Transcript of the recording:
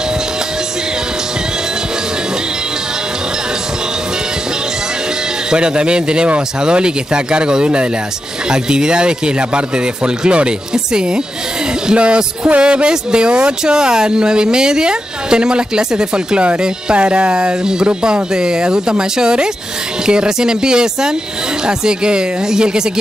Bueno, también tenemos a Dolly, que está a cargo de una de las actividades, que es la parte de folclore. Sí, los jueves de 8 a 9:30 tenemos las clases de folclore para grupos de adultos mayores que recién empiezan, así que, y el que se